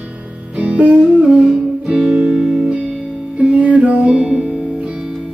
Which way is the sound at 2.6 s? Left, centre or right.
Right.